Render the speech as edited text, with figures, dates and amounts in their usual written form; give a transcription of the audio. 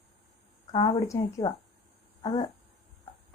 കാ പിടിച്ച് നിൽക്കുക. അത്.